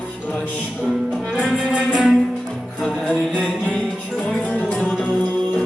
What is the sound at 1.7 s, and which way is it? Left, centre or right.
Music, centre.